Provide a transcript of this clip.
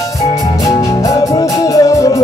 Abracadabra.